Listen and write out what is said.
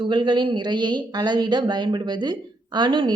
துகள்களின் நிறையை அளவிட பயன்படுவது அணு.